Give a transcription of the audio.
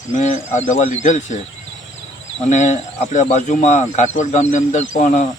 મેં આ દવા લીધેલ છે અને આપણે આ બાજુમાં ઘાટવડ ગામની અંદર પણ.